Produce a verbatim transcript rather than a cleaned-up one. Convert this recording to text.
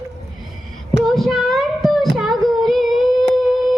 প্রশান্ত সাগরে।